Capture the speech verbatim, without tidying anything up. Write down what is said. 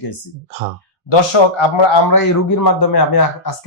হ্যাঁ। দর্শক, আমরা আমরা এই রুগীর মাধ্যমে আমি আ- আজকে।